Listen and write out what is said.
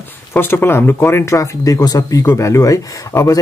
First of all हाम्रो current traffic दिएको छ पी को भ्यालु है। अब चाहिँ।